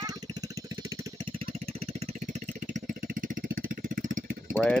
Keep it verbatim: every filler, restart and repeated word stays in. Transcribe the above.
Brad.